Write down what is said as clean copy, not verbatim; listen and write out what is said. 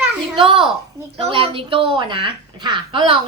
นิโก้ นิโก้ โรงแรมนิโก้นะค่ะ ก็ลอง